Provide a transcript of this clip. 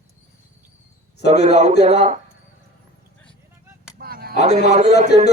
समीर राऊत यांना आणि मारलेला चेंडू.